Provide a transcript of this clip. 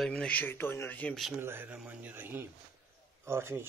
من الشیطان الرجیم، بسم اللہ الرحمن الرحیم۔ آٹھویں۔